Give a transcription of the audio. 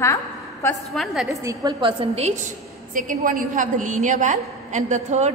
Have first one, that is the equal percentage. Second one, you have the linear valve, and the third